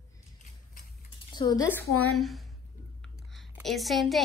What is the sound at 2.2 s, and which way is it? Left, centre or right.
A woman's voice, centre.